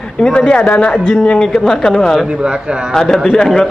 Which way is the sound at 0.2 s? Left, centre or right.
Centre.